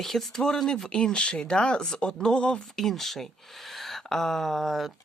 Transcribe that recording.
Перехід створений в інший, да, з одного в інший.